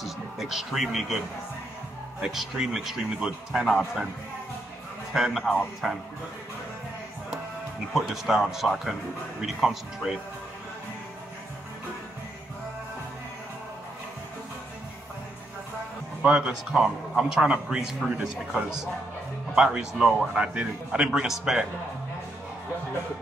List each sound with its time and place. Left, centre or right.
0.0 s speech: centre
2.2 s speech: centre
5.1 s speech: centre
7.9 s speech: centre
16.2 s speech: centre